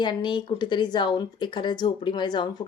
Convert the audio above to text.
यांनी कुठेतरी जाऊन एखाद्या झोपडीमध्ये जाऊन.